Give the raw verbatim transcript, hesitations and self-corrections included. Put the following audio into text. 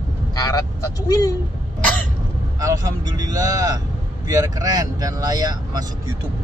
Karet cecuil. Alhamdulillah, biar keren dan layak masuk YouTube.